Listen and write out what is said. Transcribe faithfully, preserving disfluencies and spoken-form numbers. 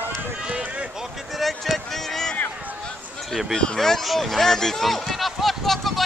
Tre byten har gjorts, inga mer byten.